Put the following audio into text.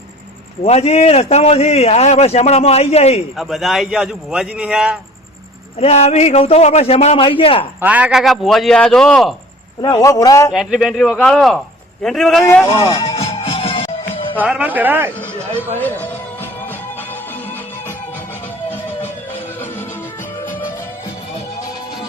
ભુવાજી રસ્તામાંથી આ આપણા શેમાડામાં આવી જાય. આ બધા આવી ગયા, હજુ ભુવાજી નહીં હે. અરે આવી કહું તો આપણા શેમાડામાં આવી ગયા. હા કાકા, ભુવાજી આયા જો. એટલે હો ભૂરા. એન્ટ્રી બેન્ટ્રી વગાડો. એન્ટ્રી વગાડી છે? હાર બાર પહેરાય.